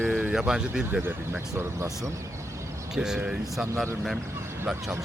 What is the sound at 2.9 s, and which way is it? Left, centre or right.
Speech, centre.